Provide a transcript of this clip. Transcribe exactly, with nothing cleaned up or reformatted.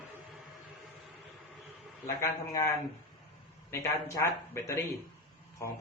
หลักการทำงาน ในการชาร์จแบตเตอรี่ ของ